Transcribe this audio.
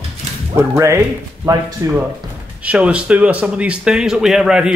Would Ray like to show us through some of these things that we have right here?